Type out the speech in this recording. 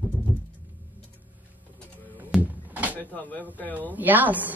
쉘터 한번 해볼까요? Yes.